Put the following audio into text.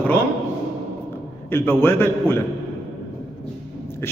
الأهرام، البوابة الأولى.